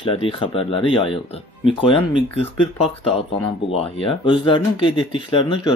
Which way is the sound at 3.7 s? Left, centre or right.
Centre.